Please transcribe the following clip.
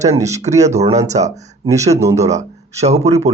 निष्क्रिय धोरणांचा निषेध नोंदवला. शाहूपुरी.